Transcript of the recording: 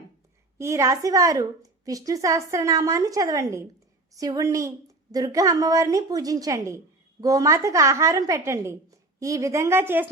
ఈ రాశివారు విష్ణు సహస్రనామాన్ని చదవండి. శివుణ్ణి, దుర్గా అమ్మవారిని పూజించండి. గోమాతకు ఆహారం పెట్టండి. ఈ విధంగా చేసిన.